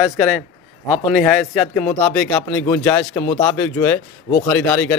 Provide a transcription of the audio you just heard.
करें, अपनी हैसियत के मुताबिक, अपनी गुंजाइश के मुताबिक जो है वो ख़रीदारी करें।